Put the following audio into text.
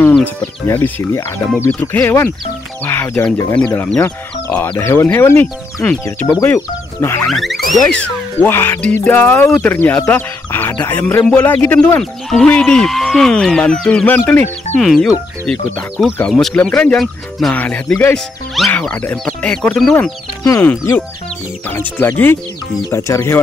Sepertinya di sini ada mobil truk hewan. Wow, jangan-jangan di dalamnya ada hewan-hewan nih. Kita coba buka yuk. Nah, guys. Wadidaw, ternyata ada ayam rembo lagi teman-teman. Widih, mantul-mantul nih. Yuk ikut aku, kamu masuk dalam keranjang. Nah, lihat nih guys. Wow, ada 4 ekor teman-teman. Yuk kita lanjut lagi. Kita cari hewan.